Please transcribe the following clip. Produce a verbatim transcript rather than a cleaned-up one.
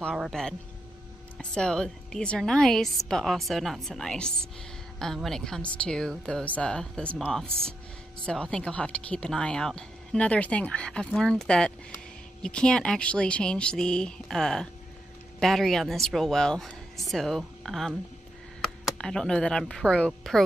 Flower bed. So these are nice, but also not so nice um, when it comes to those, uh, those moths. So I think I'll have to keep an eye out. Another thing, I've learned that you can't actually change the uh, battery on this real well. So um, I don't know that I'm pro, pro.